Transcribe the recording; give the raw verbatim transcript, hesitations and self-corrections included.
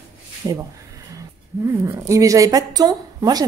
Mais bon. Mmh. Mais j'avais pas de thon. Moi, j'aime.